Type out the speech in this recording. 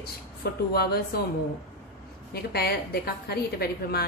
For 2 hours or more. මේක පැය 2ක් හරි ඊට වැඩි ප්‍රමාණයක්.